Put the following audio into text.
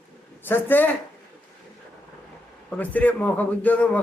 చస్తే ఒక స్త్రీ, ఒక ఉద్యోగం.